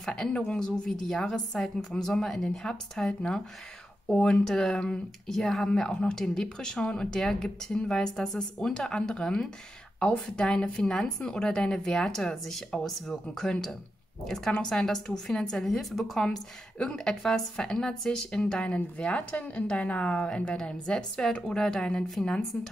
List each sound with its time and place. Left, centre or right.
0.0 s a woman's voice: centre